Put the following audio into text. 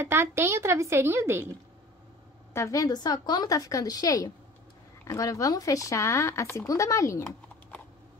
Tá? Tem o travesseirinho dele. Tá vendo só como tá ficando cheio? Agora, vamos fechar a segunda malinha.